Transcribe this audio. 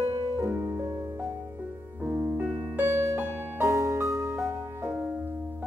(no speech)